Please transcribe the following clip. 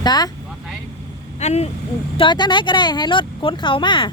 จ้ะ อันจอดจังไดก็ได้ให้รถขนเขามา